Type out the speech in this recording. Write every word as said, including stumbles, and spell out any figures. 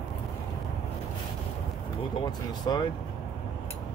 Remove the ones on the side.